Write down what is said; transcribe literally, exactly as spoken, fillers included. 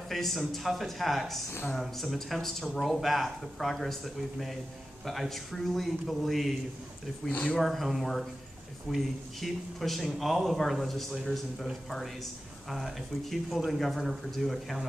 Faced some tough attacks, um, some attempts to roll back the progress that we've made, but I truly believe that if we do our homework, if we keep pushing all of our legislators in both parties, uh, if we keep holding Governor Perdue accountable,